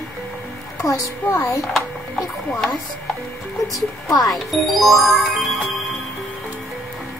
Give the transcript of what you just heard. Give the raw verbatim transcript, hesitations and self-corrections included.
Plus y equals twenty-five.